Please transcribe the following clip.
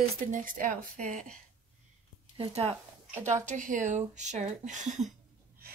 This is the next outfit. A Doctor Who shirt.